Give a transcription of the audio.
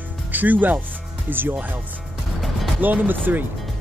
True wealth is your health. Law number 3.